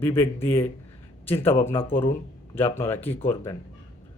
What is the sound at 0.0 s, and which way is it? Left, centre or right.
A man's voice, centre.